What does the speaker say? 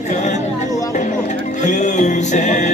Who's